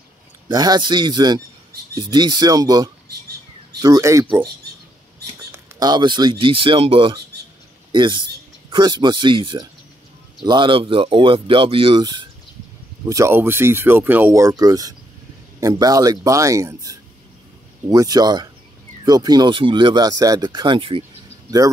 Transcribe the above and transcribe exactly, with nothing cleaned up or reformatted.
The high season is December through April. Obviously, December is Christmas season. A lot of the O F Ws, which are overseas Filipino workers, and balikbayans, which are Filipinos who live outside the country, they're